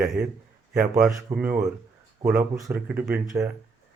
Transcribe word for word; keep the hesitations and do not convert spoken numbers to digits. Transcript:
आहेत. या पार्श्वभूमीवर कोल्हापूर सर्किट बेंचच्या.